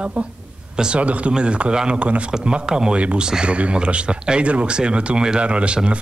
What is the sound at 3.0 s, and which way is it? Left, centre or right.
Speech, right.